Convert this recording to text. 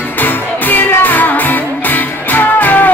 Get out.